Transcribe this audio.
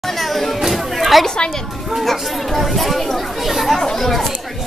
I already signed in.